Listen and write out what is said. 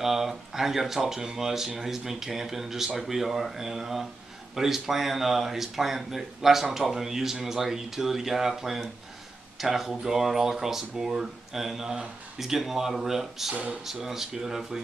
I ain't got to talk to him much. You know, he's been camping just like we are, and but he's playing. Last time I talked to him, he used him as like a utility guy, playing tackle, guard, all across the board, and he's getting a lot of reps. So that's good. Hopefully.